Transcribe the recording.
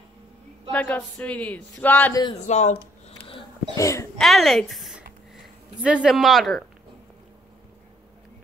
Back up, sweetie. Squad is off. Alex, this is matter.